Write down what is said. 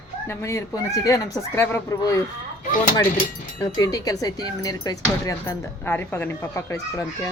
ನಮ್ಮ ಮನೆಯವ್ರಿಗೆ ಫೋನ್ ಹಚ್ಚಿದ್ದೆ. ನಮ್ಮ ಸಬ್ಸ್ಕ್ರೈಬರ್ ಒಬ್ರು ಫೋನ್ ಮಾಡಿದ್ರು, ಪೇಂಟಿಂಗ್ ಕೆಲಸ ಐತಿ, ನಿಮ್ಮ ಮನೆಯವ್ರಿಗೆ ಕಳಿಸ್ಕೊಡ್ರಿ ಅಂತಂದು. ಆರಿಫಾಗ ನಿಮ್ಮ ಪಪ್ಪ ಕಳಿಸ್ಕೊಡು ಅಂತ.